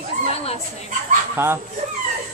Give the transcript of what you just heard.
Is my last name. Huh?